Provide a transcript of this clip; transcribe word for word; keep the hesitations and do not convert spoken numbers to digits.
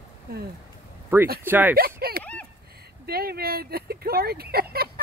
Bree, chives. David, Corey.